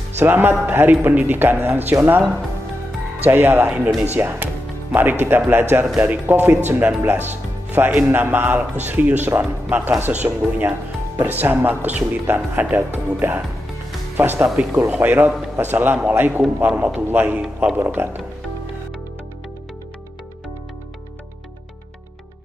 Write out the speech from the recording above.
Selamat Hari Pendidikan Nasional, jayalah Indonesia. Mari kita belajar dari COVID-19. Fa inna ma'al usri yusran, maka sesungguhnya bersama kesulitan ada kemudahan. Fastabiqul khairat. Wassalamualaikum warahmatullahi wabarakatuh.